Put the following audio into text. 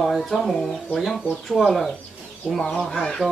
Txhob mus quav yeeb quav tshuaj lawm, kuv mam ho hais rau.